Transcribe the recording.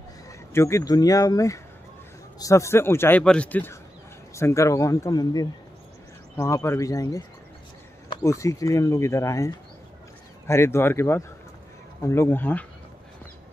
जो कि दुनिया में सबसे ऊंचाई पर स्थित शंकर भगवान का मंदिर है, वहाँ पर भी जाएंगे। उसी के लिए हम लोग इधर आए हैं। हरिद्वार के बाद हम लोग वहाँ।